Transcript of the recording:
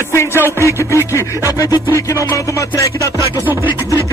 Acende é o Big Big, é o Pedro Trick, não mando uma track da track, eu sou trick, trick.